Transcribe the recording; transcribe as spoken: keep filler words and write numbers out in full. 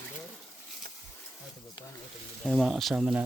Ay, mga kasama natin.